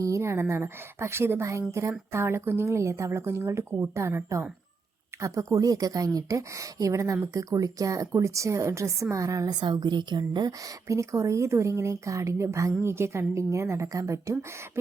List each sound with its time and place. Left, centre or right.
0.0 s a woman's voice: right
9.6 s a woman's voice: right
10.8 s a woman's voice: right